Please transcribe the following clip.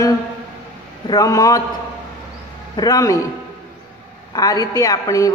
રમત રમે. આ રીતે આપણી.